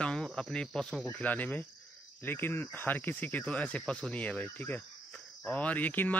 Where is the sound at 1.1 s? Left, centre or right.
Centre.